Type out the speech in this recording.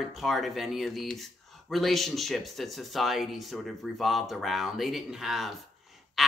Part of any of these relationships that society sort of revolved around. They didn't have